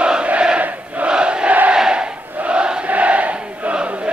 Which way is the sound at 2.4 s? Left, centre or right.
Right.